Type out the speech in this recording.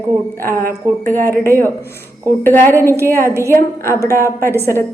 കൂട്ടുകാരുടെയോ, കൂട്ടുകാരെനിക്ക് അധികം അവിടെ ആ പരിസരത്ത്.